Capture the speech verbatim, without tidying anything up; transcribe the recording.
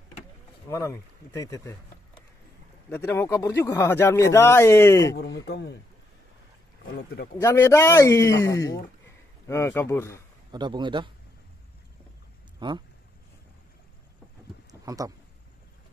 Mana mi? Itu itu itu. Dia tidak mau kabur juga, jangan medai. Kabur mi kamu. Kalau tidak Jangan medai. Kabur. Ah, kabur. Ada Bung Eda? Hah? Hantam.